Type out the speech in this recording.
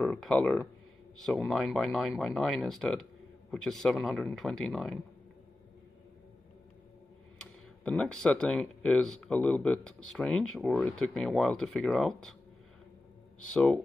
Color, so 9 by 9 by 9 instead, which is 729. The next setting is a little bit strange, or it took me a while to figure out. So